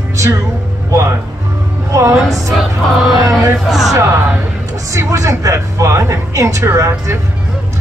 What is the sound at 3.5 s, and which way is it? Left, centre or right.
Speech, centre.